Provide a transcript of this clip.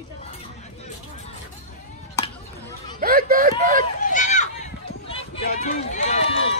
Back, back, back! We got two. We got two.